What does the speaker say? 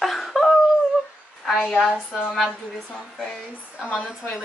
Alright, y'all, so I'm about to do this one first. I'm on the toilet.